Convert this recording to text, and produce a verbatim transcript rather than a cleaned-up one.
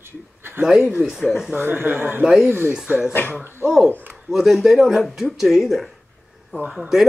Naively says, naively says, oh, well then they don't have Drupche either. Uh-huh. They